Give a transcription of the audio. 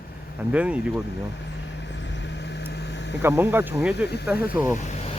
안 되는 일이거든요. 그러니까 뭔가 정해져 있다 해서.